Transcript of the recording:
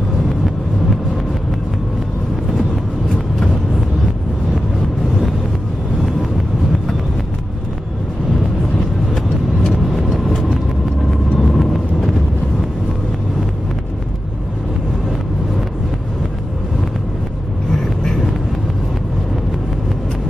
(no speech)